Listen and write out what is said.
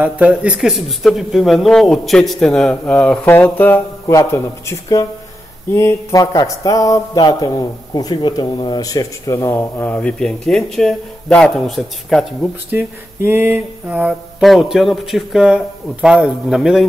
Иска да си достъпи примерно отчетите на хората, когато е на почивка. И това как става? Давате му, конфигвате му на шефчето едно VPN клиентче, давате му сертификати, глупости и той отива на почивка, отваря, намира.